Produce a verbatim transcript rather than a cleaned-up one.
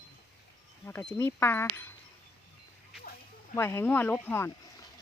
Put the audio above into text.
แล้วก็จะมีปลา ไว้ให้งัวหลบหอน